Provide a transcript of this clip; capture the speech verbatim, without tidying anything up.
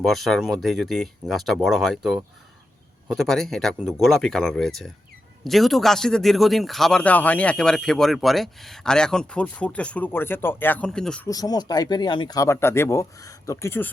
বর্ষার মধ্যেই যদি গাছটা বড় হয় তো হতে পারে। এটা কিন্তু গোলাপি কালার রয়েছে। যেহেতু গাছটিতে দীর্ঘদিন খাবার দেওয়া হয়নি, একেবারে ফেব্রুয়ারির পরে, আর এখন ফুল ফুটতে শুরু করেছে, তো এখন কিন্তু সুষম টাইপেরই আমি খাবারটা দেব। তো কিছু।